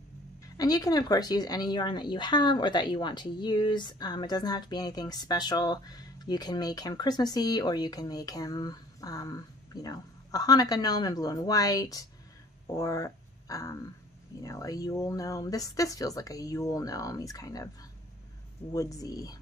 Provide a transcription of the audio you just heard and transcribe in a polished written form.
And you can, of course, use any yarn that you have or that you want to use. It doesn't have to be anything special. You can make him Christmassy, or you can make him, you know, a Hanukkah gnome in blue and white, or, you know, a Yule gnome. This feels like a Yule gnome. He's kind of woodsy.